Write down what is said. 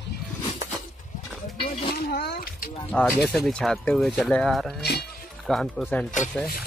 आगे से बिछाते हुए चले आ रहे हैं कानपुर सेंटर से।